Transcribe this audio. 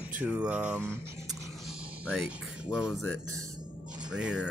To, like, what was it? Right here.